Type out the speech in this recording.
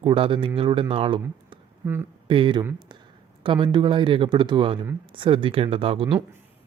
കൂടാതെ നിങ്ങളുടെ നാളും പേരും കമൻറ്റുകളായി രേഖപ്പെടുത്തുവാനും ശ്രദ്ധിക്കേണ്ടതാകുന്നു.